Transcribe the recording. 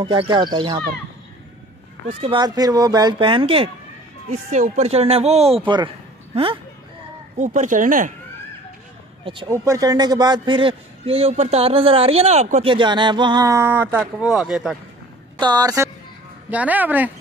क्या क्या होता है यहाँ पर। उसके बाद फिर वो बेल्ट पहन के इससे ऊपर चढ़ना है, वो ऊपर, हाँ ऊपर चढ़ना है। अच्छा, ऊपर चढ़ने के बाद फिर ये जो ऊपर तार नज़र आ रही है ना आपको, क्या जाना है वहाँ तक, वो आगे तक तार से जाना है आपने।